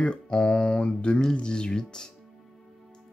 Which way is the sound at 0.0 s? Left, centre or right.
Centre.